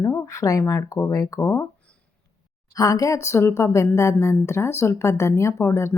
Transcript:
Fry ಮಾಡ್ಕೋಬೇಕು. ಹಾಗೆ ಅದು ಸ್ವಲ್ಪ ಬೆಂದಾದ ನಂತರ ಸ್ವಲ್ಪ ಧನಿಯಾ ಪೌಡರ್ನ.